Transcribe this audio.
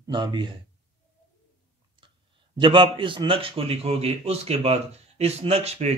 भी है। जब आप इस नक्श को लिखोगे उसके बाद इस नक्श पे।